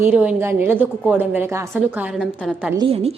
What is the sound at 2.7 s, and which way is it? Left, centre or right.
Speech, right.